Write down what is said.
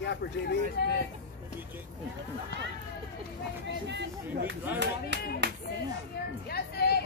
Gapper, JB. Sam.